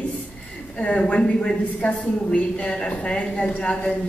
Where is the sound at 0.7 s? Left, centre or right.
Left.